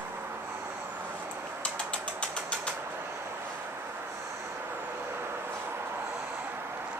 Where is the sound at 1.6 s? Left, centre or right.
Left.